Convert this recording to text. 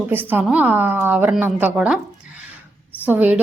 చూపిస్తాను ఆ ఆవరణ అంతా కూడా. So video.